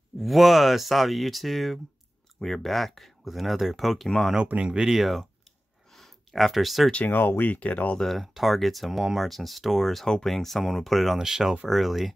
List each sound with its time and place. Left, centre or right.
0.2 s speech: centre
4.5 s speech: right
4.8 s speech: centre
5.9 s a sound: centre
6.9 s speech: left
7.2 s speech: left
7.5 s speech: left
8.0 s speech: centre
11.1 s speech: centre